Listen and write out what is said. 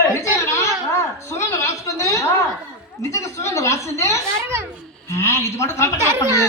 నిజమేనా? సువర్ణ రాసుకుంది, నిజంగా సువర్ణ రాసింది. ఇది మాట కరెక్ట్ చెప్పండి.